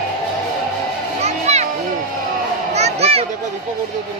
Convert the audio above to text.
ଦେଖ ଦେଖ, ଦୀପ କୋଉଠି ଦଉଛନ୍ତି।